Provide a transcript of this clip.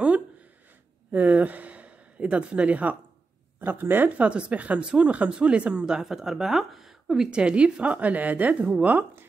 إذا ضفنا لها رقمان فتصبح 50، و50 ليس من مضاعفات 4، وبالتالي فالعدد هو.